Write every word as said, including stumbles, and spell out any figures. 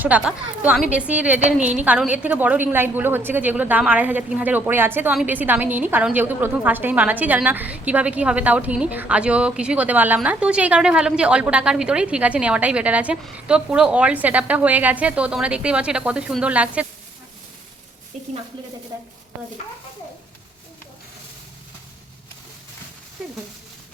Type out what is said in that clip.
টাকা। তো আমি বেশি রেটের নিইনি, কারণ এর থেকে বড় রিং লাইটগুলো হচ্ছে গিয়ে যেগুলো দাম আড়াই হাজার তিন হাজার ওপরে আছে। তো আমি বেশি দামে নিইনি, কারণ যেহেতু প্রথম ফার্স্ট টাইম বানাচ্ছি, জানি না কীভাবে কী হবে, তাও ঠিক নেই, আজও কিছুই করতে পারলাম না। তো সেই কারণে ভাবলাম যে অল্প টাকার ভিতরেই ঠিক আছে, নেওয়াটাই বেটার আছে। তো পুরো অল সেট আপটা হয়ে গেছে। তো তোমরা দেখতেই পাচ্ছ এটা কত সুন্দর লাগছে। এই কি নাক খুলে গেছে দেখ।